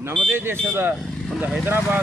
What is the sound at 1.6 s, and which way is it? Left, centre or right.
Speech, right.